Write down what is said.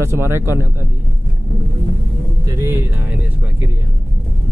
Summarecon yang tadi. Jadi nah ini sebelah kiri ya.